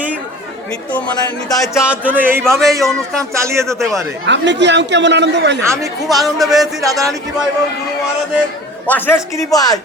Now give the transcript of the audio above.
নিত্য মানে নিতাই চাঁদ জন্য এইভাবেই অনুষ্ঠান চালিয়ে যেতে পারে। আপনি কি কেমন আনন্দ পাইলেন? আমি খুব আনন্দ পেয়েছি রাধারানী কৃপা এবং গুরু মহারাজের অশেষ কৃপায়।